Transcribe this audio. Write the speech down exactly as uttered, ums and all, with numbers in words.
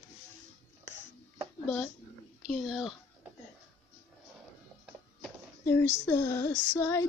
But, you know, there's the side.